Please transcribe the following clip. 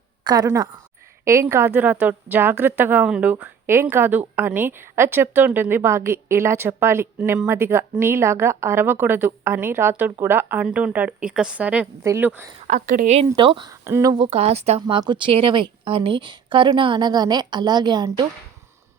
కరుణ. ఏం కాదు రాథోడ్, జాగ్రత్తగా ఉండు, ఏం కాదు అని చెప్తూ ఉంటుంది బాగి. ఇలా చెప్పాలి నెమ్మదిగా, నీలాగా అరవకూడదు అని రాథోడ్ కూడా అంటూ ఉంటాడు. ఇక సరే వెళ్ళు, అక్కడ ఏంటో నువ్వు కాస్త మాకు చేరవై అని కరుణ అనగానే అలాగే అంటూ.